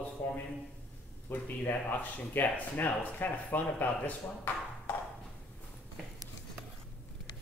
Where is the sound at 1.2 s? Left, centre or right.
Left.